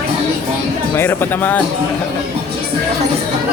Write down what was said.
Mahirap patamaan.